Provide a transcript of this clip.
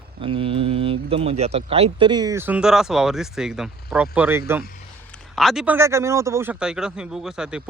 आणि एकदम म्हणजे आता काहीतरी सुंदर असं वावर दिसतंय एकदम प्रॉपर एकदम. आधी पण काय कमी नव्हतं, बघू शकता इकडं तुम्ही बघू शकता ते.